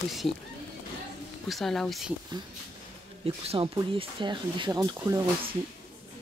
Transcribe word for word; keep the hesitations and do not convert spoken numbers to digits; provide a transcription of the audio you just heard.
Aussi. Coussins là aussi. Des coussins en polyester, différentes couleurs aussi.